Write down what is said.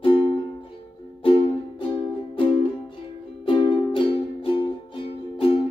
(no speech)